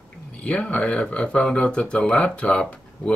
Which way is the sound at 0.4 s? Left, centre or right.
Centre.